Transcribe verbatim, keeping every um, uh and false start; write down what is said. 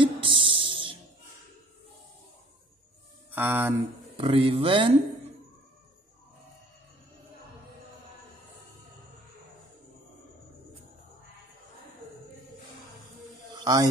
And prevent.